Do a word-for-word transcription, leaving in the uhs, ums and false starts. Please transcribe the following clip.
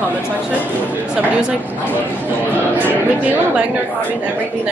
Comment section, somebody was like, Michaela Wagner copies everything.